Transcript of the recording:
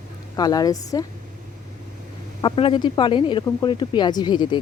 Colour এসছে। আপনারা যদি পারেন এরকম করে একটু পেঁয়াজি ভেজে দেখবেন।